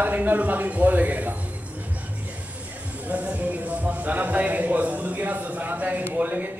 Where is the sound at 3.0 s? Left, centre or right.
Right.